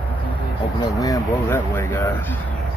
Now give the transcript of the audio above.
Hoping that wind blows that way, guys.